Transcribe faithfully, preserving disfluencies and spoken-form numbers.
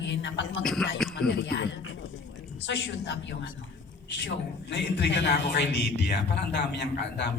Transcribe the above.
Na pag maganda yung material, so shoot up yung ano, show. Naiintriga na ako kay Lydia. Parang ang dami niyang, ang dami.